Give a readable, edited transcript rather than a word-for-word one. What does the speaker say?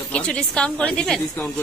কিছু ডিসকাউন্ট করে দিবেন? ডিসকাউন্ট।